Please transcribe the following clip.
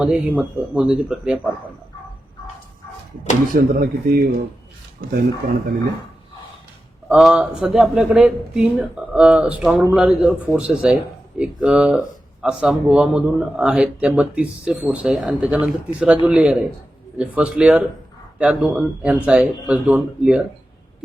ही मत मोजणीची प्रक्रिया पार पाडणार. पोलीस यंत्रणा किती तैनात करण्यात आलेली आहे? सध्या आपल्याकडे तीन स्ट्रॉंग रूमला रिझर्व फोर्सेस आहेत. एक आसाम, गोवामधून आहेत, त्या 32चे फोर्स आहे आणि त्याच्यानंतर तिसरा जो लेअर आहे, म्हणजे फर्स्ट लेअर त्या दोन यांचा आहे, फर्स्ट दोन लेअर.